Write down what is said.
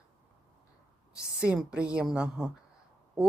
Всім приємного.